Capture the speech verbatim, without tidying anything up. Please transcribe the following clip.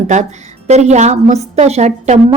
म्हणतात. तर ह्या मस्त अशा टम्म.